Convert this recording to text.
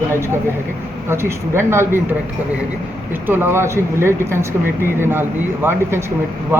آرگنائز کر رہے ہیگے، تاں اسیں سٹوڈنٹ نال وی انٹرایکٹ کر رہے ہیگے۔ اس توں علاوہ اسیں village defence committee دے نال وی، وار ڈیفنس کمیٹی۔